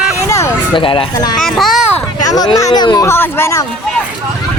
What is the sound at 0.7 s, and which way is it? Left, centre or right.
Speech, left.